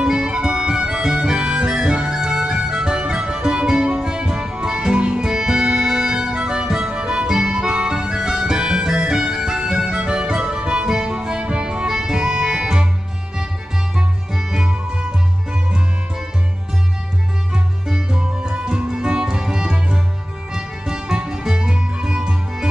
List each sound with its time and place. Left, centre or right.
0.0 s music: centre
14.3 s music: centre
17.5 s music: centre